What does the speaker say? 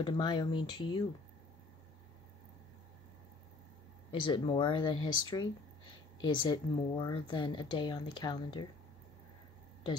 De Mayo mean to you? Is it more than history? Is it more than a day on the calendar? Does